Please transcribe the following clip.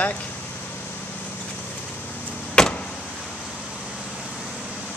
Back.